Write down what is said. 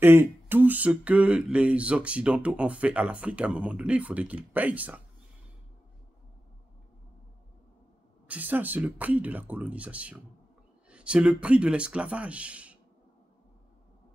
Et tout ce que les Occidentaux ont fait à l'Afrique, à un moment donné, il faudrait qu'ils payent ça. C'est ça, c'est le prix de la colonisation. C'est le prix de l'esclavage.